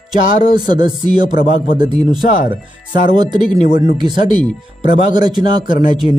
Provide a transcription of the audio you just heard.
चार सदस्यीय प्रभाग पद्धतीनुसार सार्वत्रिक निवडणुकीसाठी प्रभाग रचना करण्याचे.